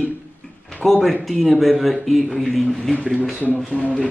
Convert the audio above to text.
Copertine per i libri, questi sono dei